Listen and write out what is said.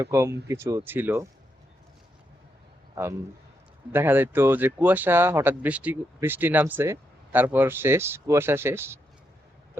এরকম কিছু ছিল। দেখা যাইতো যে কুয়াশা, হঠাৎ বৃষ্টি বৃষ্টি নামছে, তারপর শেষ, কুয়াশা শেষ।